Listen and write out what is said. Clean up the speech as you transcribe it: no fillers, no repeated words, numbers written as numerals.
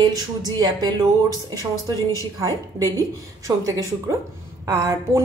সুজি, Apple, oats এ সমস্ত জিনিসই খাই ডেলি, সোম থেকে শুক্র। আর